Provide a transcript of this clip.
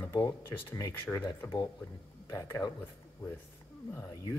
The bolt just to make sure that the bolt wouldn't back out with use.